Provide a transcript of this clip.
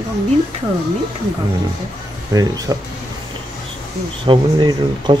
이거 민트인가 본데. 네, 4분의 1은.